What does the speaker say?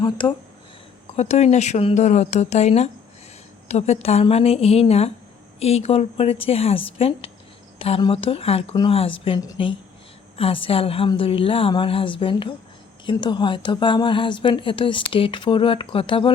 হতো, কতই না সুন্দর হতো, তাই না? তবে তার মানে এই না এই গল্পের যে হাজব্যান্ড তার মতো আর কোনো হাজব্যান্ড নেই। আছে আলহামদুলিল্লাহ আমার হাজব্যান্ডও, কিন্তু হয়তো বা আমার হাজব্যান্ড এত স্ট্রেট ফরওয়ার্ড কথা বলে।